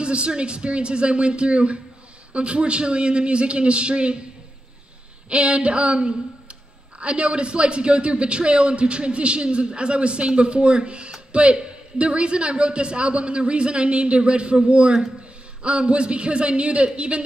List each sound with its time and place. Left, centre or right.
0.0 s a man's voice: right
5.3 s a man's voice: right